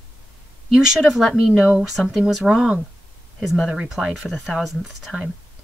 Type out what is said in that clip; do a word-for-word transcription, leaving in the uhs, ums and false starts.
You should have let me know something was wrong, his mother replied for the thousandth time.